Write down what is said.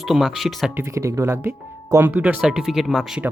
Marksheet, certificate এগুলো লাগবে। Computer certificate, marksheet.